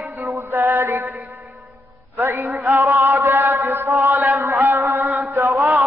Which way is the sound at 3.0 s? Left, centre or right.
Right.